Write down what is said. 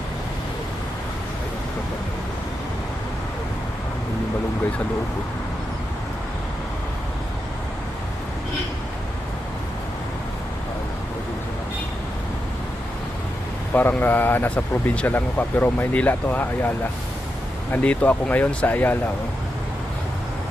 Ay, ang ganda. Yung malunggay sa loob, oh. Ay, probinsya lang. Parang nasa probinsya lang ako, pero Maynila to ha, Ayala. Andito ako ngayon sa Ayala, oh.